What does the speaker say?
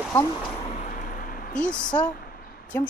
И с тем,